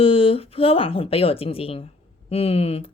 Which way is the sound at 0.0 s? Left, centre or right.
Left.